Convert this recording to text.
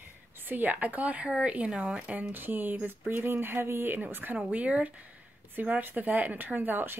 So yeah, I got her, you know, and she was breathing heavy and it was kind of weird. So we brought her to the vet and it turns out she